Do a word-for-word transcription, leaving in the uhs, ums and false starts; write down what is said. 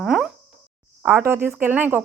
Auto తీసుకెళ్ళినా ఇంకొక.